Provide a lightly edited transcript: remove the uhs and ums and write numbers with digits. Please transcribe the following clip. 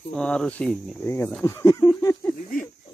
මාරු සීන් එක. ඒක තමයි.